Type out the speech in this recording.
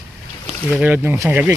Hindi katulad nung isang gabi.